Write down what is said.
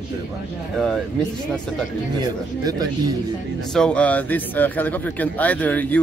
Вместе 16 атак или Нет, это или. So this helicopter can either use